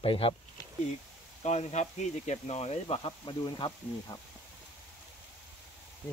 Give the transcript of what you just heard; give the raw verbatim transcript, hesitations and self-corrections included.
ไปครับ อีกตอนครับที่จะเก็บหน่อได้หรือเปล่าครับ มาดูกันครับนี่ครับ